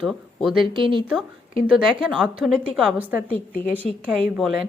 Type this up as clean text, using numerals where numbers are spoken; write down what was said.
ওদেরকেই নিত। কিন্তু দেখেন অর্থনৈতিক অবস্থার দিক থেকে শিক্ষাই বলেন।